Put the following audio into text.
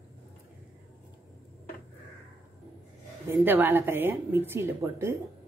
வெந்த வாழைக்காயை மிக்சியில் போட்டு.